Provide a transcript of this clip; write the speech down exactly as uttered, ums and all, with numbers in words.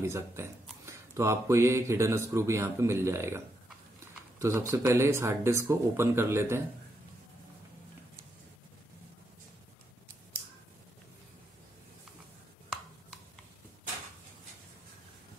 भी सकते हैं। तो आपको ये एक हिडन स्क्रू भी यहाँ पे मिल जाएगा। तो सबसे पहले इस हार्ड डिस्क को ओपन कर लेते हैं।